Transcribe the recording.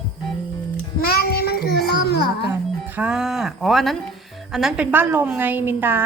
นี่ แม่นี่มันคือร่มเหรอ กันค่ะ อ๋อ อันนั้นเป็นบ้านลมไงมินดา